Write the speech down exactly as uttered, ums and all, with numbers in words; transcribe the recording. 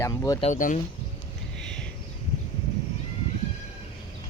જાંબુ બતાવું તમને.